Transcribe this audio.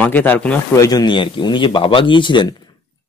আমাকে তার কোনো প্রয়োজন নেই আর কি। উনি যে বাবা গিয়েছিলেন।